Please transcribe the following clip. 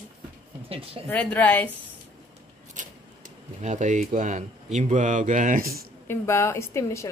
Red rice. Natay kuan. Imbaw, guys. Imbaw, steam ni siya.